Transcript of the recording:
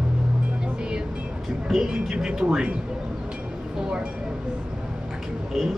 I see you. I can only give you 3. 4. I can only.